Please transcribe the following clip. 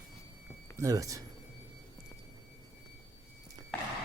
Evet.